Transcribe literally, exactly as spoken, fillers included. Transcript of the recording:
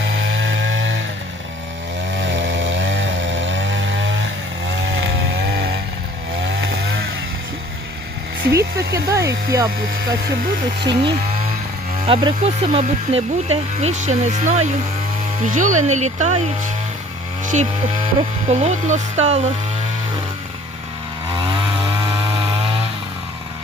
Цвіт викидають яблучка, чи будуть, чи ні. Абрикоси, мабуть, не буде, вище не знаю. Бджоли не літають, ще й прохолодно стало.